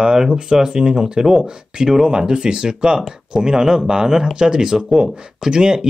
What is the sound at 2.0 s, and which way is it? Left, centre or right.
Speech, right.